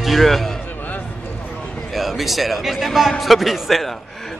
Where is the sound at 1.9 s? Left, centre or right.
Centre.